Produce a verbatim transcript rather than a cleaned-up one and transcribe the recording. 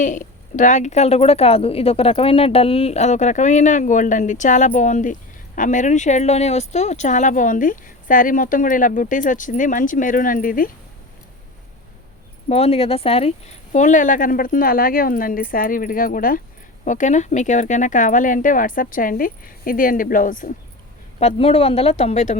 రాగి కలర్ కూడా కాదు, ఇది ఒక రకమైన డల్, అదొక రకమైన గోల్డ్ అండి. చాలా బాగుంది. ఆ మెరూన్ షేడ్లోనే వస్తూ చాలా బాగుంది. శారీ మొత్తం కూడా ఇలా బుట్టీస్ వచ్చింది. మంచి మెరూన్ అండి ఇది. బాగుంది కదా శారీ. ఫోన్లో ఎలా కనబడుతుందో అలాగే ఉందండి శారీ విడిగా కూడా. ఓకేనా? మీకు ఎవరికైనా కావాలి అంటే వాట్సాప్ చేయండి. ఇది అండి బ్లౌజ్. పదమూడు వందల తొంభై తొమ్మిది.